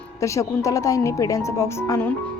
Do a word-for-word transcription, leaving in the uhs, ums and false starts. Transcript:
तर शकुंतला ताईंनी पेढ्यांचा बॉक्स आणून.